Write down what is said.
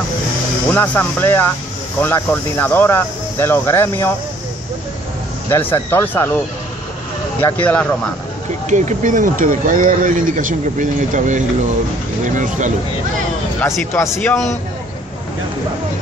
Una asamblea con la coordinadora de los gremios del sector salud de aquí de La Romana. ¿Qué piden ustedes? ¿Cuál es la reivindicación que piden esta vez los gremios de salud? La situación